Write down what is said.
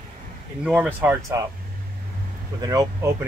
Enormous hardtop with an open